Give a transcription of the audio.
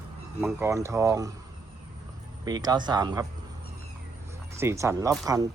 มังกรทอง ปี 93 ครับ สีสันรอบคัน